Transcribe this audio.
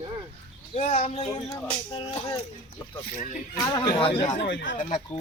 না।